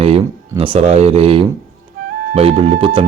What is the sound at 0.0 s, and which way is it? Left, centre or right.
Speech, right.